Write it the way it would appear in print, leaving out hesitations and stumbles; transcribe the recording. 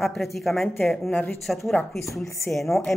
Ha praticamente una arricciatura qui sul seno, è